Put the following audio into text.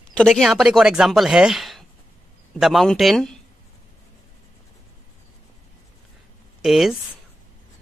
तो देखिए यहाँ पर एक और एग्जाम्पल है, the mountain is